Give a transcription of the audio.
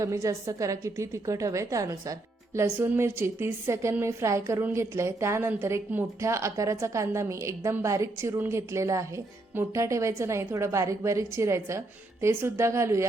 कमी जास्त करा, किती तिखट हवे त्यानुसार. लसूण मिरची 30 सेकंद मी फ्राय करून घेतलंय. त्यानंतर एक मोठ्या आकाराचा कांदा मी एकदम बारीक चिरून घेतलेला आहे. मोठा ठेवायचा नाही, थोडा बारीक बारीक चिरायचं, ते सुद्धा घालूया.